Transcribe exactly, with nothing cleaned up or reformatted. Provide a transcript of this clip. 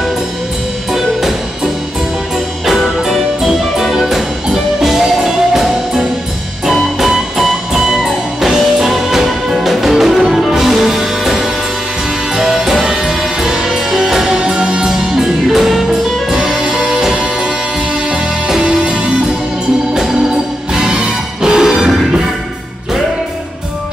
Dreading.